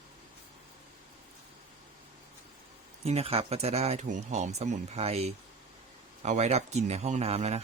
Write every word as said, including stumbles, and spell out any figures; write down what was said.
นี่นะครับก็จะได้ถุงหอมสมุนไพร เอาไว้ดับกลิ่นในห้องน้ำแล้วนะ